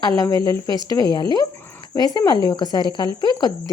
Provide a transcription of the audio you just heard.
అల్లం వెల్లుల్లి పేస్ట్ వేయాలి. వేసి మళ్ళీ ఒకసారి కలిపి కొద్ది.